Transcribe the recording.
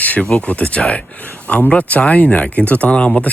সেবক হতে চায়। আমরা চাই না, কিন্তু তারা আমাদের।